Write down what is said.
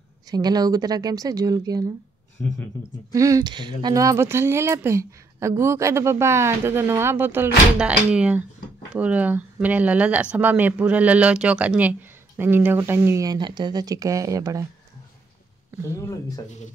ᱥᱮᱸᱜᱮᱞ ᱟᱹᱜᱩ ᱛᱚᱨᱟ ᱠᱮᱢ ᱥᱮ ᱡᱩᱞ ᱜᱮᱭᱟ ᱱᱟ᱾ ᱟᱨ ᱱᱚᱣᱟ ᱵᱳᱛᱚᱞ ᱧᱮᱞ ᱯᱮ, ᱟᱹᱜᱩ ᱟᱠᱟᱫ ᱫᱚ ᱵᱟᱵᱟ, ᱱᱤᱛᱚᱜ ᱫᱚ ᱱᱚᱣᱟ ᱵᱳᱛᱚᱞ ᱨᱮᱜᱮ ᱫᱟᱜ ᱮ ᱧᱩᱭᱟ ᱯᱩᱨᱟᱹ᱾ ᱢᱟᱱᱮ ᱞᱚᱞᱚ ᱫᱟᱜ ᱥᱟᱢᱵᱟᱣ ᱢᱮ, ᱯᱩᱨᱟᱹ ᱞᱚᱞᱚ ᱦᱚᱪᱚ ᱠᱟᱜ ᱧᱮ᱾ ᱧᱤᱫᱟᱹ ᱜᱚᱴᱟ ᱧᱩᱭᱟᱭ ᱱᱟᱦᱟᱜ, ᱱᱤᱛᱚᱜ ᱫᱚ ᱪᱤᱠᱟᱹᱭᱟ ᱵᱟᱲᱟᱭ᱾ ᱧᱩ ᱞᱟᱹᱜᱤᱫ ᱥᱮ ᱟᱹᱜᱩ ᱠᱟᱫᱟ᱾